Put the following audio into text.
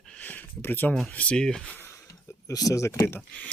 І при цьому все закрито.